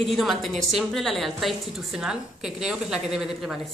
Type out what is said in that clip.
Querido mantener siempre la lealtad institucional, que creo que es la que debe de prevalecer.